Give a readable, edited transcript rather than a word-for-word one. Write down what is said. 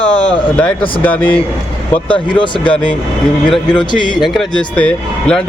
Directors కానీ కొత్త heroes కానీ మీరు వచ్చి ఎంకరేజ్ చేస్తే ఇలాంటి.